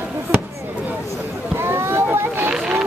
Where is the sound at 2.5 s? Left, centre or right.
Centre.